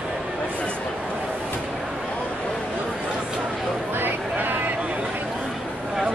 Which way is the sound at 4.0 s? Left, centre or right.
Right.